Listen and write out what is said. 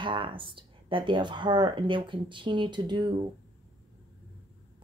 Past that they have hurt and they will continue to do.